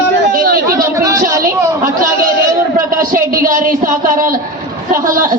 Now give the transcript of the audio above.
ఢిల్లీకి పంపించాలి. అట్లాగే రేవూరి ప్రకాష్ రెడ్డి గారి సహకారాలు.